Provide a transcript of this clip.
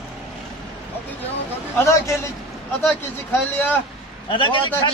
आधा केजी खा लिया। आधा केजी खा।